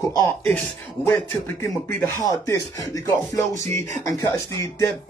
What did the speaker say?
Artist, where to begin would be the hardest. You got Flowzy and Curtis D, dead.